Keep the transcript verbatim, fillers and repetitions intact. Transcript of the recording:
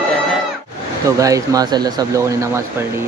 तो गाइस माशाअल्लाह सब लोगों ने नमाज़ पढ़ ली।